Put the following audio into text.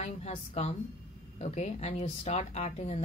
Time has come, okay, and you start acting in